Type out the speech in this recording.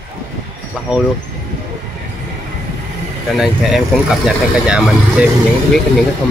Ba hôi luôn. Cho nên thì em cũng cập nhật cho cả nhà mình xem những biết những cái thông.